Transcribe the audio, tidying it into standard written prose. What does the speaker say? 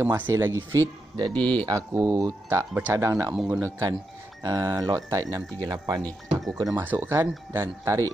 Masih lagi fit, jadi aku tak bercadang nak menggunakan Loctite 638 ni. Aku kena masukkan dan tarik.